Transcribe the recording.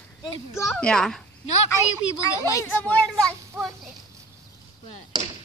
Yeah. Not for you people that like sports. But.